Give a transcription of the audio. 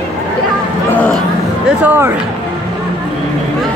It's hard.